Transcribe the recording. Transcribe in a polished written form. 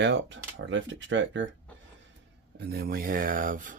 Out our left extractor, and then we have